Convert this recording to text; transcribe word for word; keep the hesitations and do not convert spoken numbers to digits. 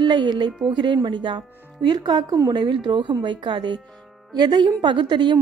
இல்லை இல்லை, போகிறேன் மனிதா. உயிர்காக்கும் உணவில் துரோகம் வைக்காதே. எதையும் பகுத்தறியும்.